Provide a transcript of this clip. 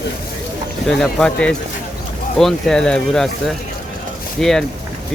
Şöyle patates 10 TL burası. Diğer.